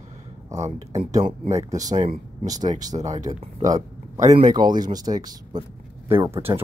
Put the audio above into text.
And don't make the same mistakes that I did. I didn't make all these mistakes, but they were potential.